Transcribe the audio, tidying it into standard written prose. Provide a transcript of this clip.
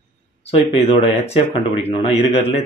So இப்போ இதோட HCF கண்டுபிடிக்கணும்னா இருக்கிறதுலே.